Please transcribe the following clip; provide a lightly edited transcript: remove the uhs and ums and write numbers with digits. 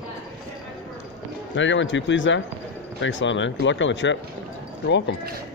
Can I get one too, please, Zach? Thanks a lot, man. Good luck on the trip. You're welcome.